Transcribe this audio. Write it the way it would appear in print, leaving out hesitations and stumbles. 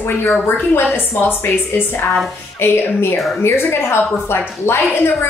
When you're working with a small space is to add a mirror. Mirrors are going to help reflect light in the room.